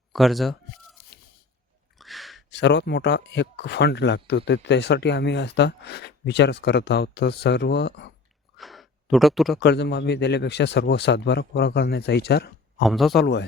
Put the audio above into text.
कर्ज सर्वात मोठा एक फंड लागतो, तर त्यासाठी आम्ही आता विचारच करत आहोत. तर सर्व तुटक तुटक कर्जमाफी दिल्यापेक्षा सर्व सातबारा कोरा करण्याचा विचार आमचा चालू आहे.